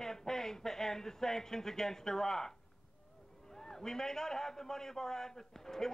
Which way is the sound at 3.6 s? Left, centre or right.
Centre.